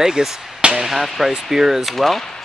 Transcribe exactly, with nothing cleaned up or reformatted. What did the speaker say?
Vegas and half-price beer as well.